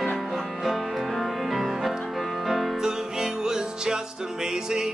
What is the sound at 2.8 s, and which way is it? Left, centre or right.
Music, centre.